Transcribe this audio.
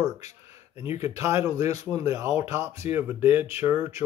And you could title this one, The Autopsy of a Dead Church.